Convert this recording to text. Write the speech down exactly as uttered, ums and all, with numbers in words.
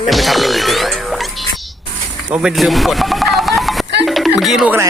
จะไปทำอย่างอื่นด้วยครับ เราไม่ลืมกด เมื่อกี้ลูกอะไร